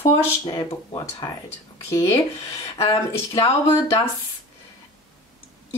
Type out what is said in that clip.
Vorschnell beurteilt. Okay, ich glaube, dass